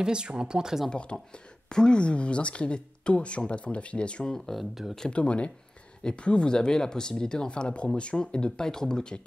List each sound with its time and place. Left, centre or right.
0.0 s speech: right
0.9 s speech: left
4.6 s speech: centre
5.1 s speech: left